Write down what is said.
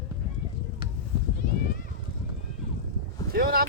재현 안.